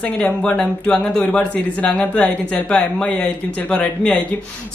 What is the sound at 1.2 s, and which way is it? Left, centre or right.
Speech, left.